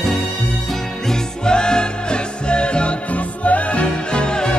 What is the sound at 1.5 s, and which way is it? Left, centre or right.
Music, left.